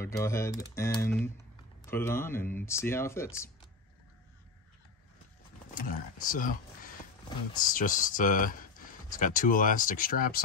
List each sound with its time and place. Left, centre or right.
0.0 s speech: centre
5.8 s speech: left